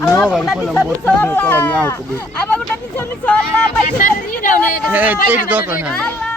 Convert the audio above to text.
হ্যাঁ, এইটা দরকার, হ্যাঁ।